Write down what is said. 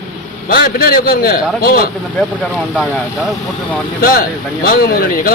வா, பின்னாடி உட்காருங்க, போவோம். இந்த பேப்பர்காரன் வந்தாங்க, சரக்கு போட்டு வண்டி சார் வாங்க முதல்ல நீங்க.